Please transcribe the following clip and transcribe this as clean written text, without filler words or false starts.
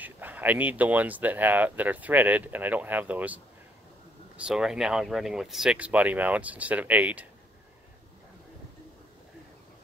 I need the ones that are threaded, and I don't have those. So right now I'm running with 6 body mounts instead of 8.